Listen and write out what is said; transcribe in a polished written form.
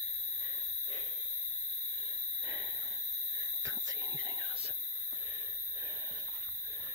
Can't see anything else.